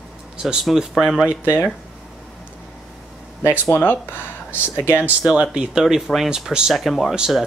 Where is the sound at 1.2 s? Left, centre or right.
Right.